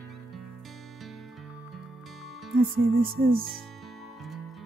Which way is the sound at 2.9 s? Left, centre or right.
Right.